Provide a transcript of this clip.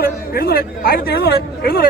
700, 1700, 700.